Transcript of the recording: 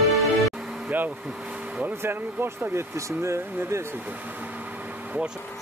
Ya oğlum senin koç da gitti şimdi, ne diyorsun? Koç.